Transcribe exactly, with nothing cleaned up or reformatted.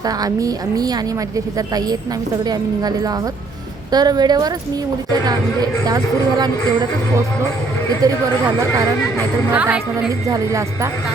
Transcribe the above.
आता आम्ही मी आणि माझे शेजारी ताई आहेत ना, आम्ही सगळे आम्ही निघालेलो आहोत. तर वेळेवरच मी मुलीचा डा म्हणजे डान्स सुरू झाला, आम्ही तेवढ्यातच पोहोचलो. ते तरी बरं झालं, कारण नाहीतर मला डान्स माझा मिस झालेला असता.